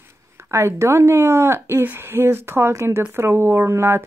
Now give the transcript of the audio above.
I don't know if he's talking the truth or not.